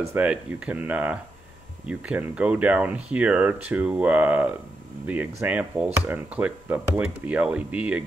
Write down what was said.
Is that you can go down here to the examples and click the blink the LED.